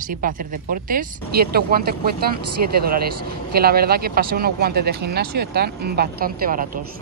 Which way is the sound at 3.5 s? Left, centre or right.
Right.